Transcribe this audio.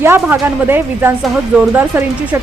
या भागांमध्ये विजांसह जोरदार सरींची.